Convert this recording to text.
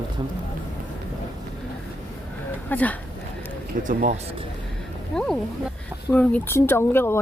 가자. It's a mosque. 오. 여기 진짜 안개가 많이.